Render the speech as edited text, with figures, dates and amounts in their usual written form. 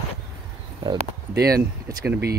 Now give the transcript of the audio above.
Then it's going to be